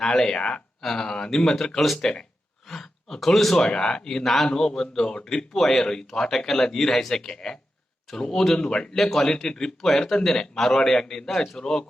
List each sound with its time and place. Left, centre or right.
0.0 s speech: centre
2.0 s speech: centre
2.6 s speech: centre
9.0 s speech: centre